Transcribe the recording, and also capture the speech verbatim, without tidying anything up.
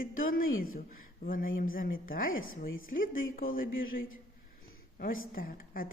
Донизу. Вона їм замітає свої сліди, коли біжить. Ось так. А